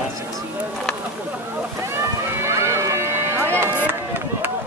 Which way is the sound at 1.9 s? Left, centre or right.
Right.